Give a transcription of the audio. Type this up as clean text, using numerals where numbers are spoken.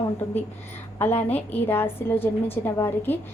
ఉంటుంది. అలానే ఈ రాశిలో జన్మించిన వారికి.